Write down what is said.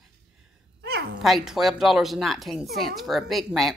Paid $12.19 for a Big Mac.